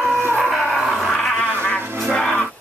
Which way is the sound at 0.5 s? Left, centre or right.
Centre.